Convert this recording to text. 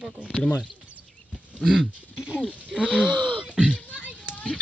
Тримай.